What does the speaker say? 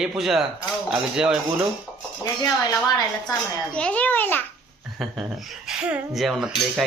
ए पूजा, अगं जेवाय बोलव. या जेवायला, वाढायला चालू आहे अजून. जेवायला. जेवणातले काय?